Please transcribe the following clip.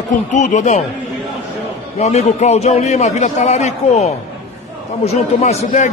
Com tudo, Adão. Meu amigo Claudião Lima, Vila Talarico. Tamo junto, Márcio Deg.